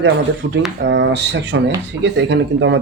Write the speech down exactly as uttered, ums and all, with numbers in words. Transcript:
আমাদের ফুটিং সেকশনে, ঠিক আছে, এখানে কিন্তু আমাদের।